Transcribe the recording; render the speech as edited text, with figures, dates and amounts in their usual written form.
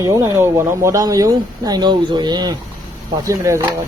ရုန်းနိုင်တော့ဘူးပေါ့နော်။မော်တာမရုန်းနိုင်တော့ဘူးဆိုရင်ဘာဖြစ်မလဲဆိုတော့